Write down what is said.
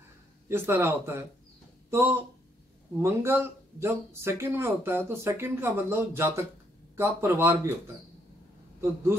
इस तरह होता है। तो मंगल जब सेकंड में होता है तो सेकंड का मतलब जातक का परिवार भी होता है। तो।